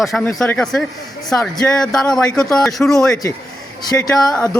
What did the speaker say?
শামীম স্যারের কাছে। স্যার, যে ধারাবাহিকতা শুরু হয়েছে সেটা।